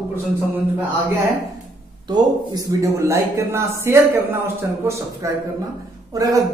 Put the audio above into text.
प्रश्न समझ में आ गया है तो इस वीडियो को लाइक करना, शेयर करना और चैनल को सब्सक्राइब करना। और अगर